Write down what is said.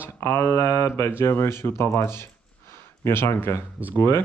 Ale będziemy śrutować mieszankę z góry.